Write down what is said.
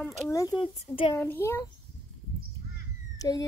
Lizards down here. They